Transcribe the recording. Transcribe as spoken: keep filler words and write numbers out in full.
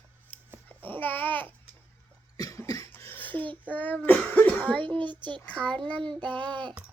근데 지금 어린이집 가는데.